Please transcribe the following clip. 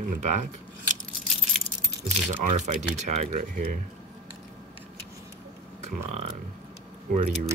In the back. This is an RFID tag right here. Come on. Where do you